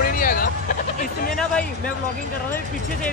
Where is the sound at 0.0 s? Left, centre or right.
Left.